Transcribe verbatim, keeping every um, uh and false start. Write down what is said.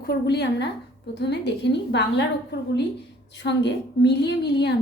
অক্ষরগুলি আমরা প্রথমে দেখে নিই। বাংলার অক্ষরগুলি সঙ্গে মিলিয়ে মিলিয়ে।